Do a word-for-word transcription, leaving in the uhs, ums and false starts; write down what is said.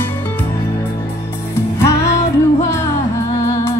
How do I?